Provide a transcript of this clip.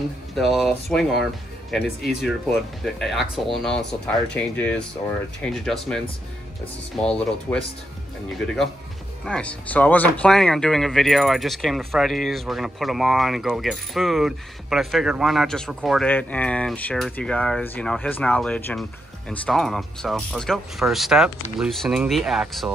The swing arm, and it's easier to put the axle on, so tire changes or change adjustments. It's a small little twist and you're good to go. Nice. So I wasn't planning on doing a video. I just came to Freddy's. We're gonna put them on and go get food, but I figured why not just record it and share with you guys, you know, his knowledge and installing them. So let's go. First step, loosening the axle.